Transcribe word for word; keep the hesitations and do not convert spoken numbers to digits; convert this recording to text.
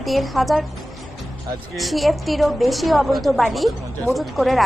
দেড় হাজার আজকে সিএফটিরও বেশি অবৈধ বালি মজুত করে।